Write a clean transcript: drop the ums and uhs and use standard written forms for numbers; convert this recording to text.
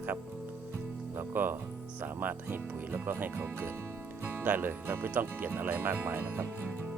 ครับ เราก็สามารถให้ปุ๋ยแล้วก็ให้เขาเกิด ได้เลย เราไม่ต้องเปลี่ยนอะไรมากมายนะครับ